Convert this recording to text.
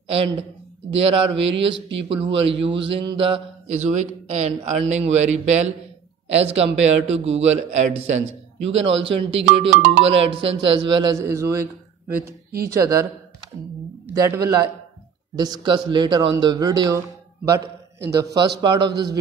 And there are various people who are using the Ezoic and earning very well as compared to Google AdSense. You can also integrate your Google AdSense as well as Ezoic with each other. That will I discuss later on the video, but in the first part of this